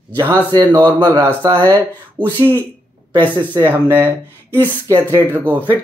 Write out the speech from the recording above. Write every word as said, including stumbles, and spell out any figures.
जहां से नॉर्मल रास्ता है उसी पैसेज से हमने इस कैथेटर को फिट।